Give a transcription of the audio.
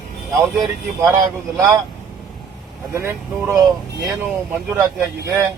ಯಾವುದೇ ರೀತಿ ಭಾರ ಆಗುವುದಿಲ್ಲ. 1800 ಏನು ಮಂಜೂರಾತಿ ಆಗಿದೆ.